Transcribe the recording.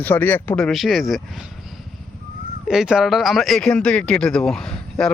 Sorry 1 ফুটের বেশি। এই যে এই চারাটা আমরা এখান থেকে কেটে দেবো। আর